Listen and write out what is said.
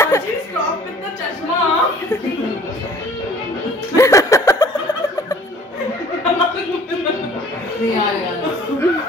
Stop with the chashma. नहीं आ गया।